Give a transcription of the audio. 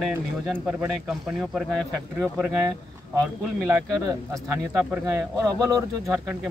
नियोजन पर बढ़े, कंपनियों पर गए, फैक्ट्रियों पर गए और कुल मिलाकर स्थानीयता पर गए। और अव्वल और जो झारखंड के।